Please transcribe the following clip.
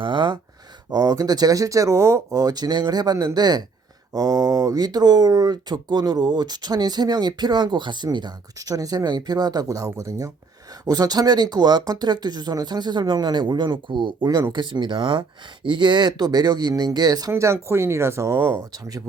근데 제가 실제로 진행을 해봤는데 withdrawal 조건으로 추천인 3명이 필요한 것 같습니다. 그 추천인 3명이 필요하다고 나오거든요. 우선 참여 링크와 contract 주소는 상세 설명란에 올려놓겠습니다. 이게 또 매력이 있는 게 상장 코인이라서 잠시.